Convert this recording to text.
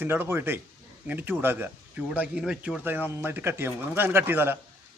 അവിടെ പോയിട്ടേ ഇങ്ങനെ ചൂടാക്കുക. ചൂടാക്കി ഇങ്ങനെ വെച്ച് കൊടുത്താൽ നന്നായിട്ട് കട്ട് ചെയ്യാൻ പോകും. നമുക്ക് അങ്ങനെ കട്ട് ചെയ്താലാ.